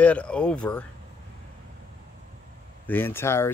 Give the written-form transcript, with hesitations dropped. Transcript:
Over the entire